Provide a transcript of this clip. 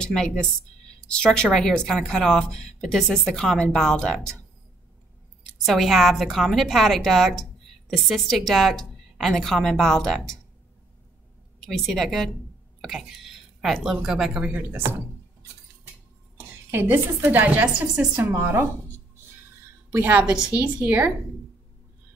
To make this structure right here is kind of cut off, but this is the common bile duct. So we have the common hepatic duct, the cystic duct, and the common bile duct. Can we see that good? Okay. All right, we'll go back over here to this one. Okay, this is the digestive system model. We have the teeth here.